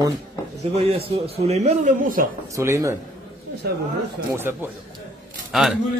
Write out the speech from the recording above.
دابا هي سليمان ولا موسى؟ سليمان. موسى بوحدو. أنا.